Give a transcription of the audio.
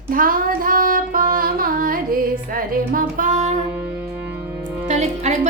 ধা ধা পা মা রে সা রে মা পা। তাহলে আরেকবার।